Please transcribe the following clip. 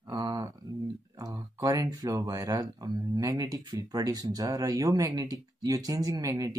Current flow भएर magnetic field produce हुन्छ र यो changing magnetic.